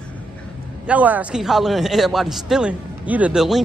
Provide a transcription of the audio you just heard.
Y'all ass keep hollering everybody stealing. You the delinquent.